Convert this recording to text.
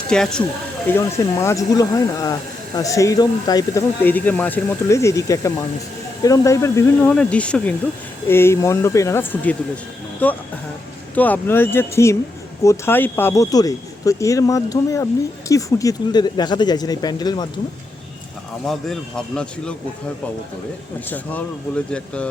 Statue, এই যেমন সে মাছগুলো হয় না, সেইরকম টাইপের দেখুন, এইদিকে মাছের মতো লেজ, এইদিকে একটা মানুষ, এরকম টাইপের বিভিন্ন ধরনের দৃশ্য কিন্তু এই মণ্ডপে এনারা ফুটিয়ে তুলেছে। তো হ্যাঁ, তো আপনাদের যে থিম কোথায় পাবো তোরে, তো এর মাধ্যমে আপনি কি ফুটিয়ে তুলতে দেখাতে চাইছেন এই প্যান্ডেলের মাধ্যমে? আমাদের ভাবনা ছিল কোথায় পাবো তোরে, ঈশ্বর বলে যে একটা।